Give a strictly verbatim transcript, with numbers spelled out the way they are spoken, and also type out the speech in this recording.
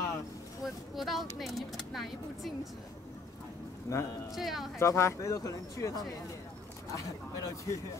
我我到哪一哪一步静止？来，这样还是抓拍。北斗可能去了趟缅甸。北斗去。